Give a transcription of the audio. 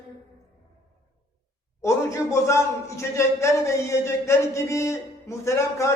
Orucu bozan içecekler ve yiyecekler gibi muhterem.